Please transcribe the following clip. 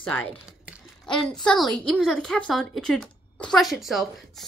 Side. And suddenly, even without the caps on, it should crush itself.